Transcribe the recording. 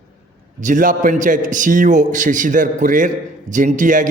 ಜಿಲ್ಲಾ ಪಂಚಾಯತ್ ಸಿಇಒ ಶಶಿಧರ್ ಕುರೇರ್ ಜಂಟಿಯಾಗಿ.